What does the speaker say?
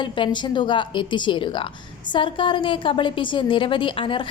Pension തുക എത്തിച്ചേരുക. സർക്കാരിനെ കബളിപ്പിച്ച് നിരവധി അനർഹ